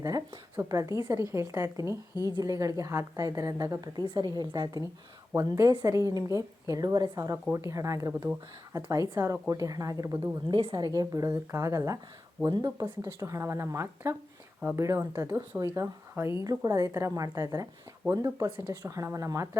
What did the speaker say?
ಇದ್ದಾರೆ. ಸೊ ಪ್ರತಿ ಸರಿ ಹೇಳ್ತಾ ಇರ್ತೀನಿ, ಈ ಜಿಲ್ಲೆಗಳಿಗೆ ಹಾಕ್ತಾ ಇದ್ದಾರೆ ಅಂದಾಗ ಪ್ರತಿ ಸರಿ ಹೇಳ್ತಾ ಇರ್ತೀನಿ, ಒಂದೇ ಸರಿ ನಿಮಗೆ 2,500 ಕೋಟಿ ಹಣ ಆಗಿರ್ಬೋದು ಅಥವಾ 5,000 ಕೋಟಿ ಹಣ ಆಗಿರ್ಬೋದು, ಒಂದೇ ಸಾರಿಗೆ ಬಿಡೋದಕ್ಕಾಗಲ್ಲ. 1%ಅಷ್ಟು ಹಣವನ್ನು ಮಾತ್ರ ಬಿಡೋವಂಥದ್ದು. ಸೊ ಈಗ ಈಗಲೂ ಕೂಡ ಅದೇ ಥರ ಮಾಡ್ತಾ ಇದ್ದಾರೆ, 1%ಅಷ್ಟು ಹಣವನ್ನು ಮಾತ್ರ.